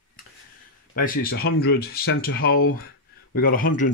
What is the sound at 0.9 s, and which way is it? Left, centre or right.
Speech, left.